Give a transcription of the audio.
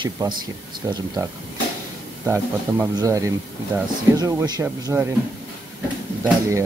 Пасхи, скажем так. Так, потом обжарим, да, свежие овощи обжарим. Далее.